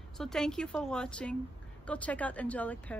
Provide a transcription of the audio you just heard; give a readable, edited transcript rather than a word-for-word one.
So thank you for watching. Go check out Angelic Paradise.